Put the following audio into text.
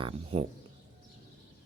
36